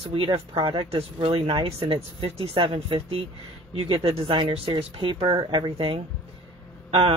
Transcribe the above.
Suite of product is really nice, and it's $57.50. You get the designer series paper, everything.